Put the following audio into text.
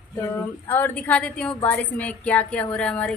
तो और दिखा देती हूँ बारिश में क्या क्या हो रहा है हमारे।